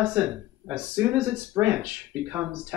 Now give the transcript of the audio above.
Lesson. As soon as its branch becomes